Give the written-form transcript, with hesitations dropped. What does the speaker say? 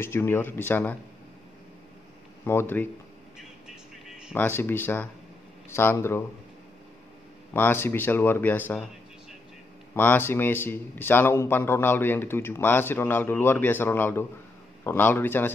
Junior di sana. Modric masih bisa, Sandro masih bisa, luar biasa. Masih Messi di sana, umpan Ronaldo yang dituju, masih Ronaldo, luar biasa Ronaldo. Ronaldo di sana.